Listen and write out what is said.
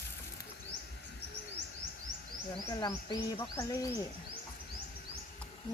สวนกะหล่ำปีบรอกโคลี่